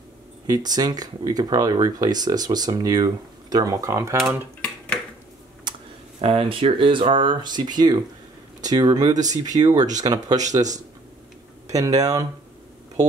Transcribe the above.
Heatsink, we could probably replace this with some new thermal compound. And here is our CPU. To remove the CPU, we're just going to push this pin down, pull.